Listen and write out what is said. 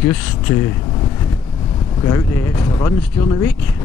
Just to go out the extra runs during the week.